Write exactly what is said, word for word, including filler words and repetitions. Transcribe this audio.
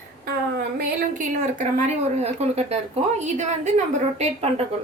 மேலும் கீழும் இருக்கிற மாதிரி ஒரு கொழுக்கட்டை இருக்கும். இது வந்து நம்ம ரொட்டேட் பண்ணுற.